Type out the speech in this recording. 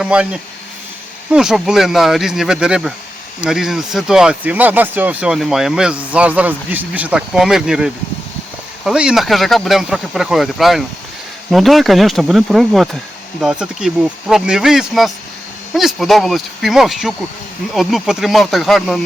Нормальні. Ну, щоб були на різні види риби, на різні ситуації. У нас цього всього немає. Ми зараз більше так по мирній рибі. Але і на хижака будемо трохи переходити, правильно? Ну так, да, звісно, будемо пробувати. Да, це такий був пробний виїзд у нас. Мені сподобалось, впіймав щуку, одну потримав так гарно.